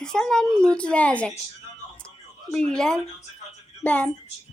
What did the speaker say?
İnsanlar mutlu verecek. Bilgiler ben.